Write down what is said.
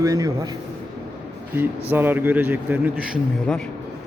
Güveniyorlar. Bir zarar göreceklerini düşünmüyorlar.